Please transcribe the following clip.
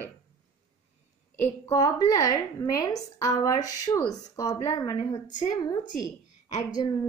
A cobbler mends our shoes. Cobbler মানে হচ্ছে মুচি। একজন।